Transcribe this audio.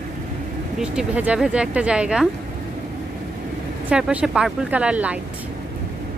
বৃষ্টি ভেজা ভেজা একটা জায়গা, চারপাশে purple colour light.